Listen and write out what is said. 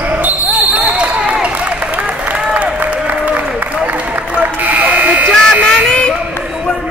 Good job, Manny.